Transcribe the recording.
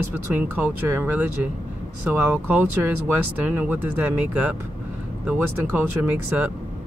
Between culture and religion. So our culture is Western, and what does that make up? The Western culture makes up